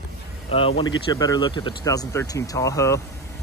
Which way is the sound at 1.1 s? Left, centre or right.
Centre.